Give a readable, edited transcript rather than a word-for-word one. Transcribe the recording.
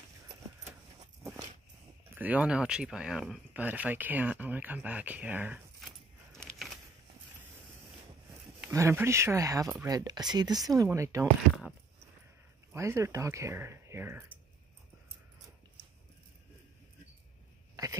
Because you all know how cheap I am. But if I can't, I'm going to come back here. But I'm pretty sure I have a red. See, this is the only one I don't have. Why is there dog hair here? I think.